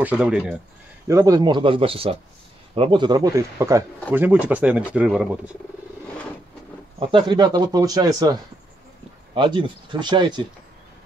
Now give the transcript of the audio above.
Давление. И работать можно даже 2 часа. Работает, работает, пока. Вы же не будете постоянно без перерыва работать. А так, ребята, вот получается, один включаете.